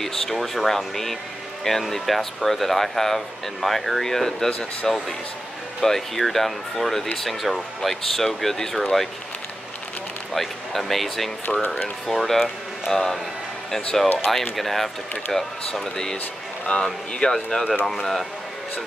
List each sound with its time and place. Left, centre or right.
0.0 s speech: centre
10.3 s speech: centre
12.9 s speech: centre